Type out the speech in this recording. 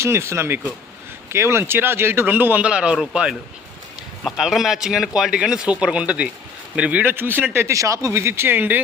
ఇస్తున్నాం మీకు. కేవలం చీరా జాకెట్ 260 రూపాయలు. మా కలర్ మ్యాచింగ్ కానీ క్వాలిటీ కానీ సూపర్గా ఉంటుంది. మీరు వీడియో చూసినట్టయితే షాపు విజిట్ చేయండి.